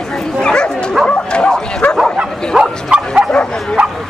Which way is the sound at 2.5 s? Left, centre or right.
Centre.